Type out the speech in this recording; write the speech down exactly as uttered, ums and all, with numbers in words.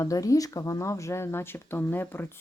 Доріжка, вона вже начебто не працює.